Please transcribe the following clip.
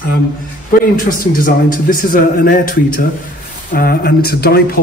Very interesting design. So this is an air tweeter, and it's a dipole.